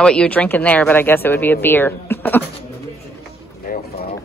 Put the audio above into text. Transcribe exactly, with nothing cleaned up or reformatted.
What you would drink in there, but I guess it would be a beer. Nail file.